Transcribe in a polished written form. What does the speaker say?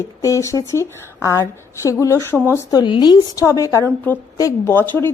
দেখতে এসেছি। আর সেগুলোর সমস্ত লিস্ট হবে, কারণ প্রত্যেক বছরই।